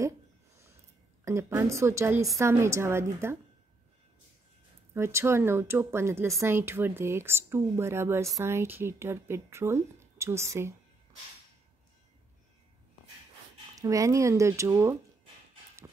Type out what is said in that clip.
અને 540 સામે જવા દીધા. હવે 6 9 54 એટલે 60 વધે. X2 બરાબર 60 લીટર પેટ્રોલ જોશે. હવે આની અંદર જુઓ.